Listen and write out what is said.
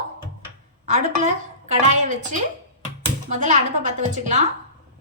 அடுப்பில் கடாயை வச்சு முதல்ல அடுப்பை பற்ற வச்சுக்கலாம்.